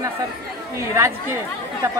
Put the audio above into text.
सर ई राज्य के पिता।